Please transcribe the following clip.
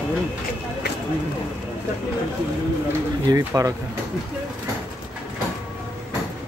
ये भी पार्क है।